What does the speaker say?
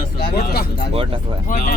बोट टाकवा.